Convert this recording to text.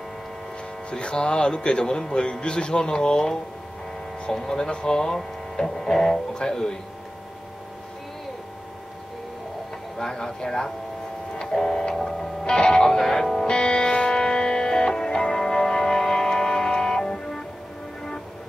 สวัสดีค่ะลูกเกดจากมาเล่นเพลงดิจิทัลนะคะ ของอะไรนะคะ ของใครเอ่ย วางโอเคแล้ว พร้อมนะ